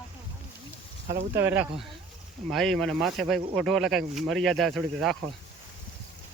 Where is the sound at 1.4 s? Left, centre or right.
Centre.